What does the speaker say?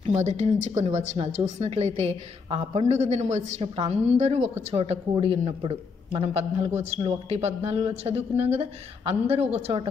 మొదటి నుంచి కొన్ని వచనాలు చూసినట్లయితే, ఆ పండుగ దినం వచ్చినప్పుడు అందరూ ఒక చోట కూడి ఉన్నప్పుడు, మనం 14 వచనంలో 1-14లో చదువుకున్నాం కదా, అందరూ ఒక చోట.